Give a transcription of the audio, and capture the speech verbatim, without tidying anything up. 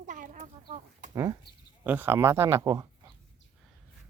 เออขับมาตั้งหนักพอ.